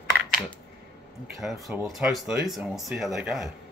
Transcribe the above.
Okay, so we'll toast these and we'll see how they go.